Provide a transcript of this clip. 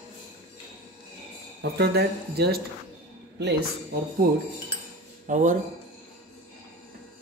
After that, just place or put our